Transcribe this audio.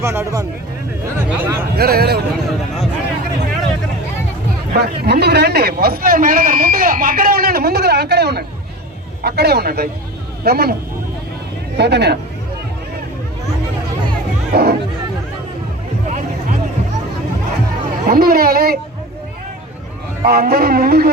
ముందుకు రండి, వస్తున్నారు మేడం గారు. ముందుకు అక్కడే ఉండండి, ముందుకు అక్కడే ఉండండి, అక్కడే ఉండండి. రమ్మను చైతన్య. ముందుకు రావాలి అందరూ ముందుకు.